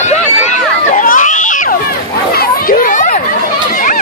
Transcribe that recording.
Get off!